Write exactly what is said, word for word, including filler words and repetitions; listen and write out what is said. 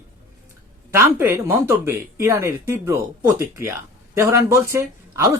ট্রাম্পের মন্তব্যে ইরানের তীব্র প্রতিক্রিয়া। তেহরান বলছে, আলোচনা।